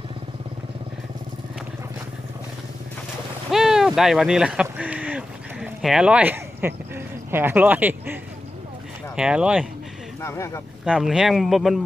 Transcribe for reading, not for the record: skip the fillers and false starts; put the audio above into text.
ได้วันนี้แล้วครับ แหลอย แหลอย แหลอย น้ำแห้งครับ น้ำมันแห้ง มัน